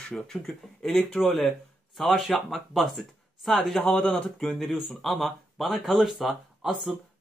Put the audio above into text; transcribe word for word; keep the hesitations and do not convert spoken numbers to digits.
Çünkü Elektro ile savaş yapmak basit. Sadece havadan atıp gönderiyorsun ama bana kalırsa asıl